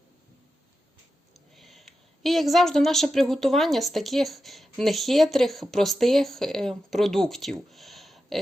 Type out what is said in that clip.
І, як завжди, наше приготування з таких нехитрих, простих продуктів.